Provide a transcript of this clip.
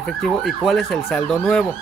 Efectivo y cuál es el saldo nuevo.